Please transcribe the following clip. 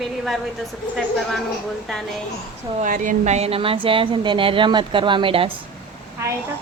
પહેલી વાર હોય તો સબસ્ક્રાઈબ કરવાનું ભૂલતા નહીં. સો આર્યનભાઈ એના માસી આવ્યા છે ને તેને રમત કરવા માંડ્યા છે. હા, એ તો.